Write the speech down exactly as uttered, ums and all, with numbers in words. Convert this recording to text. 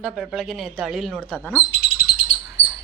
ಬೆಳ ಬೆಳಗ್ಗೆನೆ ಎದ್ದು ಅಳಿಲ್ ನೋಡ್ತಾ ಇದ್ದಾನ.